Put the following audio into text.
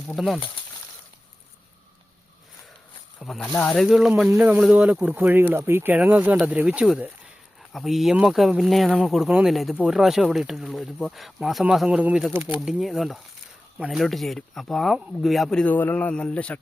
പൊട്ടുന്നുണ്ടോ? അപ്പോൾ നല്ല ആരോഗ്യമുള്ള മണ്ണിന് നമ്മളിതുപോലെ കുറുക്ക് വഴികൾ. അപ്പോൾ ഈ കിഴങ്ങൊക്കെ കണ്ടോ ദ്രവിച്ചു ഇത്. അപ്പോൾ EM ഒക്കെ പിന്നെ നമ്മൾ കൊടുക്കണമെന്നില്ല. ഇതിപ്പോൾ ഒരു പ്രാവശ്യം അവിടെ ഇട്ടിട്ടുള്ളൂ. ഇതിപ്പോൾ മാസം മാസം കൊടുക്കുമ്പോൾ ഇതൊക്കെ പൊടിഞ്ഞ് ഇതുണ്ടോ മണ്ണിലോട്ട് ചേരും. അപ്പോൾ ആ ഗ്യാപ്പിൽ ഇതുപോലുള്ള നല്ല